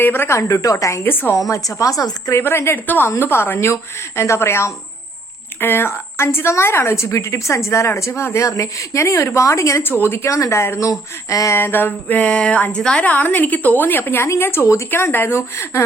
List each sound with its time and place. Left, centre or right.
0.0 s a woman's voice: left
0.3 s a woman's voice: left
2.3 s a woman's voice: left
3.1 s a woman's voice: left
9.9 s a woman's voice: left
10.2 s a woman's voice: left
11.5 s a sound: left
14.3 s a woman's voice: left